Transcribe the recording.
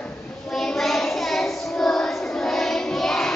We went to school to learn.